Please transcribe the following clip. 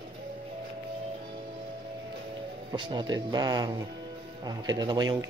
Close natin. Bang! Akin na naman yung